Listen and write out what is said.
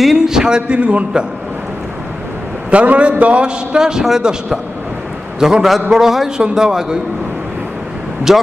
3-3.5 ঘন্টা, তার মানে 10টা 10:30, যখন রাত বড় হয় সন্ধ্যাও আগেই।